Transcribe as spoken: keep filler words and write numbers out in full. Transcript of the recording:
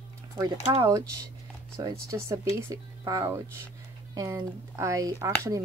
For the pouch, so it's just a basic pouch, and I actually